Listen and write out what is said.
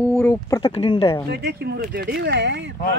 पूरे ऊपर तक डिंडा है। तो देखी मुरो जड़ी हुआ है। हाँ।